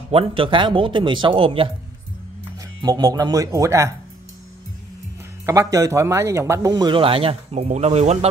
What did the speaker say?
Quánh trở kháng 4 tới 16 ôm nha. 1150 USA. Các bác chơi thoải mái với dòng bass 40 đổ lại nha. 1150 quánh bass.